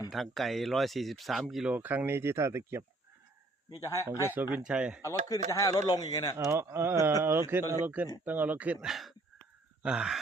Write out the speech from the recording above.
ทางไกล143 กิโลครั้งนี้ที่ท่าตะเกียบ นี่จะให้ ของเจ้าสัววินชัย เอารถขึ้นจะให้เอารถลงอีกไงเนี่ย เอารถขึ้นเอารถขึ้นต้องเอารถขึ้น